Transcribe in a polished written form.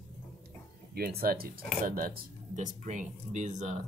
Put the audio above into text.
You insert it so that the spring, these